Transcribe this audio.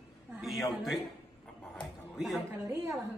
Y a usted, baja en calorías. Baja en calorías, baja en